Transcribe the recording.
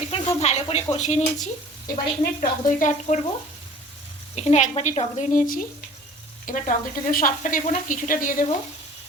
দেখুন খুব ভালো করে কষিয়ে নিয়েছি। এবার এখানে টক দইটা অ্যাড করব। এখানে এক বাটি টক দই নিয়েছি। এবার টক দইটা দেবো, সবটা দেবো না, কিছুটা দিয়ে দেবো।